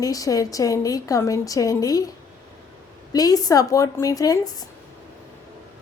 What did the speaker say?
Share చేయండి, comment చేయండి. Please support me friends.